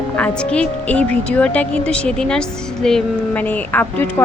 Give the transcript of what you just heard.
আজকে এই ভিডিওটা কিন্তু সেদিন আর মানে আপলোড।